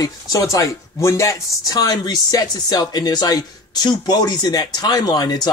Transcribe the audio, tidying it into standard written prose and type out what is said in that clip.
So it's like when that time resets itself and there's like two Bodhis in that timeline, it's